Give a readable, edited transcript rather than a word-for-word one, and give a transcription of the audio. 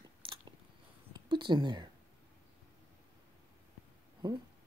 What's in there? Huh?